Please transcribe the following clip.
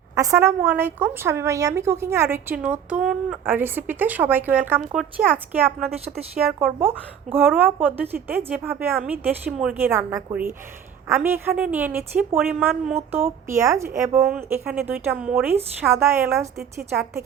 আসসালামু আলাইকুম, শামিমা ইয়ামি কুকিংয়ে আরও একটি নতুন রেসিপিতে সবাইকে welcome করছি। আজকে আপনাদের সাথে শেয়ার করব ঘরোয়া পদ্ধতিতে যেভাবে আমি দেশি মুরগি রান্না করি। আমি এখানে নিয়ে নিচ্ছি পরিমাণ মতো পেঁয়াজ এবং এখানে দুইটা মরিচ, সাদা এলাচ দিচ্ছি 4 থেকে